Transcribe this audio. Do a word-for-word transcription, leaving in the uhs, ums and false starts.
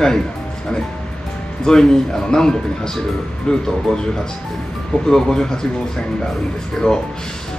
海岸ですかね、沿いにあの南北に走るルートごじゅうはちっていう国道ごじゅうはちごう線があるんですけど。